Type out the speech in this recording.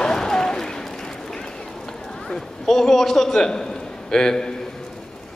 抱負を一つ。